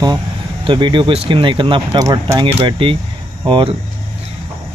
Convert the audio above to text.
तो वीडियो को स्किप नहीं करना, फटाफट हटाएंगे बैटरी और।